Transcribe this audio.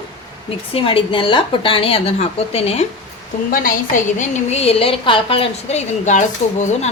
Mixie ಮಾಡಿದ್ನೆಲ್ಲ ಪುಟಾಣಿ, ಅದನ್ನು ಹಾಕೋತೇನೆ. ತುಂಬ ನೈಸ್ ಆಗಿದೆ. ನಿಮಗೆ ಎಲ್ಲರೂ ಕಾಳು ಕಾಳು ಅನಿಸಿದ್ರೆ ಇದನ್ನು ಗಾಳಿಸ್ಕೋಬೋದು. ನಾನು.